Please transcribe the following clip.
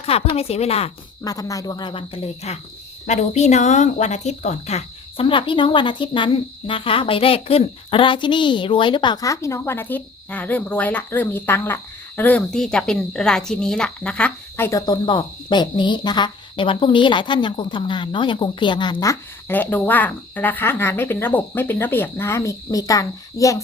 ค่ะเพื่อไม่เสียเวลามาทำนายดวงรายวันกันเลยค่ะ มาดูพี่น้องวันอาทิตย์ก่อนค่ะสำหรับพี่น้องวันอาทิตย์นั้นนะคะ ใบแรกขึ้น ราชินีรวยหรือเปล่าคะพี่น้องวันอาทิตย์เริ่มรวยละเริ่มมีตังค์ละ เริ่มที่จะเป็นราชินีละนะคะไพ่ตัวตนบอกแบบนี้นะคะ ในวันพรุ่งนี้หลายท่านยังคงทำงานเนาะยังคงเคลียร์งานนะ และดูว่าราคางานไม่เป็นระบบไม่เป็นระเบียบนะคะมีการแย่ง